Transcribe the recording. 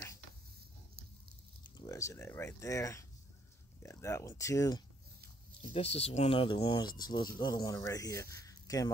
Where is it at? Right there. Got that one too. This is one of the ones, this little other one right here. Came